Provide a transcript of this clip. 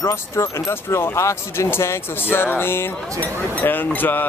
Industrial oxygen tanks, acetylene, and